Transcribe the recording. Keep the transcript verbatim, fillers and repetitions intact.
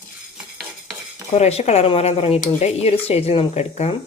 കുറേശ്ശെ കളർ മാറാൻ തുടങ്ങിയിട്ടുണ്ട്. ഈ ഒരു സ്റ്റേജിൽ നമുക്ക് എടുക്കാം.